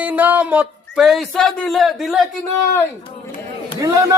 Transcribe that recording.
ना पैसा दिले, दिले कि नहीं दिले ना?